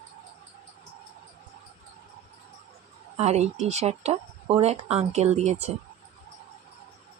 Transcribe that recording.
আর এই টি শার্টটা ওর এক আঙ্কেল দিয়েছে।